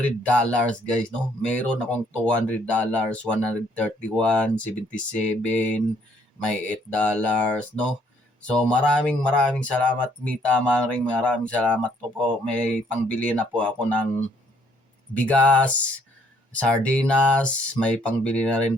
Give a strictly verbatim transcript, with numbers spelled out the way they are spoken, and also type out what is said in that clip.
Dollars guys, no? Meron akong two hundred dollars, one hundred thirty-one, seventy-seven, may eight dollars, no? So maraming maraming salamat, Meta, maraming maraming salamat po po. May pangbili na po ako ng bigas, sardinas, may pangbili na rin.